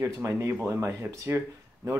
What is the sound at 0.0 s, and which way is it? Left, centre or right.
Speech, right.